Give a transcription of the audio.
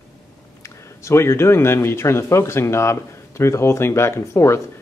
So what you're doing then when you turn the focusing knob to move the whole thing back and forth